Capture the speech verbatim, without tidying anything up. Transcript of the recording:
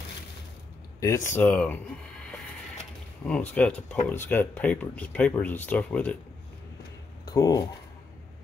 It's um, oh, it's got the it's got paper, just papers and stuff with it. Cool.